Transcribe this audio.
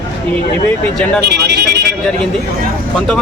ఈ ఏబీవీపీ జెండాను ఆవిష్కరించడం జరిగింది.